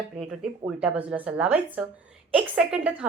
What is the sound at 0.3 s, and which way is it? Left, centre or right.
A woman's voice, centre.